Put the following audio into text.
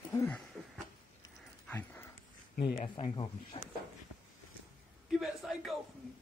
Heim. Nee, erst einkaufen. Scheiße. Geh wir erst einkaufen.